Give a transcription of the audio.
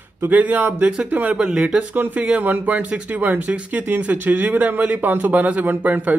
तो गाइस यहाँ आप देख सकते हैं हमारे पास लेटेस्ट कॉन्फ़िग है 1.60.6 की, 3 से 6 GB RAM वाली, 512 से 1.5।